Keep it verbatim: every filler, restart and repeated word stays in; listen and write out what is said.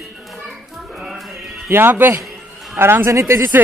यहाँ पे आराम से नहीं, तेजी से।